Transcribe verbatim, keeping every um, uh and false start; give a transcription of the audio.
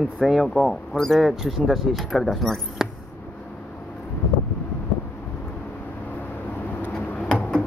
専用コーン、これで中心出ししっかり出します。